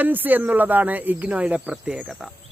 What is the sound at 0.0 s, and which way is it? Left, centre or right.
Speech, right.